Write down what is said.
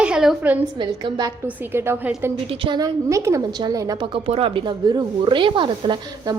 Hello friends, welcome back to Secret of Health and Beauty channel. இன்றைக்கி நம்ம சேனலில் என்ன பார்க்க போகிறோம் அப்படின்னா, வெறும் ஒரே வாரத்தில் நம்ம